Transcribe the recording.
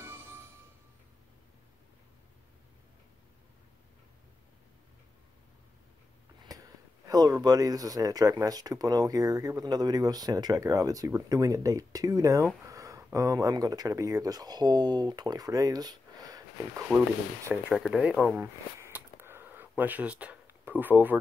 Hello everybody, this is Santa Track Master 2.0 here with another video of Santa Tracker. Obviously, we're doing a day 2 now. I'm going to try to be here this whole 24 days, including Santa Tracker Day. Let's just poof over.